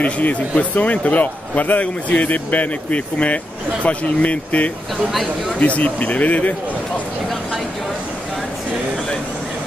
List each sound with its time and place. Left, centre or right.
0.0 s speech: left